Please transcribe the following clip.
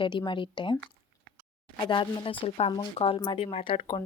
Ready ಮಾಡಿಟ್ಟೆ. ಅದಾದಮೇಲೆ ಸ್ವಲ್ಪ ಅಮ್ಮಂಗೆ ಕಾಲ್ ಮಾಡಿ ಮಾತಾಡಿಕೊಂಡು.